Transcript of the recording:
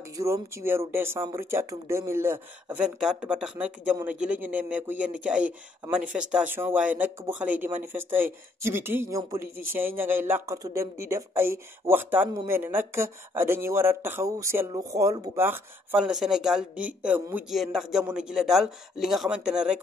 5 ci weeru décembre ci atum 2024. Ba tax nag jamono ji la ñu nemmeeku yenn ci ay manifestation, waaye nag bu xale yi di manifester ci biti, ñoom politiciens yi ña ngay làqatu dem di def ay waxtaan. Mu mel ni nag dañuy war a taxaw seetlu, xool bu baax fan la Sénégal di mujjee, ndax jamono ji la daal li nga xamante ne rek.